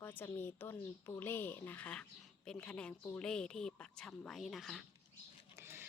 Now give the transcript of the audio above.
ก็จะมีต้นปูเล่นะคะ เป็นแขนงปูเล่ที่ปักชำไว้นะคะ